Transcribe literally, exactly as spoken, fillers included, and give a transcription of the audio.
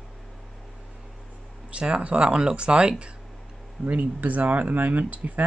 So that's what that one looks like. Really bizarre at the moment, to be fair.